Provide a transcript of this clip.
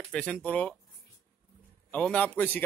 Passion pro. अब मैं आपको।